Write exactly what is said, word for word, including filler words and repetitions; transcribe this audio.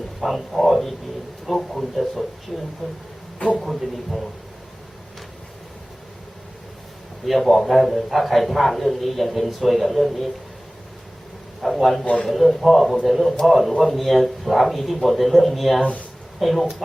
ฟังพ่อดีๆลูกคุณจะสดชื่นขึ้นลูกคุณจะมีพลัง เมียบอกได้เลยถ้าใครพลาดเรื่องนี้ยังเห็นซวยกับเรื่องนี้ ทั้งวันบ่นแต่เรื่องพ่อบ่นแต่เรื่องพ่อหรือว่าเมียสามีที่บ่นแต่เรื่องเมียให้ลูก